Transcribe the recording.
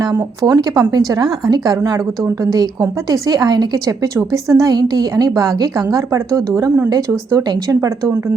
ఫోన్కి పంపించరా అని కరుణ అడుగుతూ ఉంటుంది. కొంప తీసి ఆయనకి చెప్పి చూపిస్తుందా ఏంటి అని బాగి కంగారు పడుతూ దూరం నుండే చూస్తూ టెన్షన్ పడుతూ ఉంటుంది.